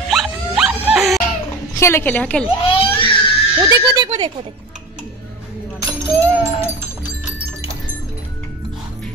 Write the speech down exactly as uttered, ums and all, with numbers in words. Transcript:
खेले खेले हाँ खेले। वो देख वो देख वो देख वो देख।